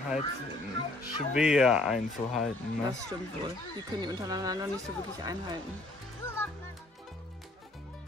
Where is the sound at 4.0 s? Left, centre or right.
Centre.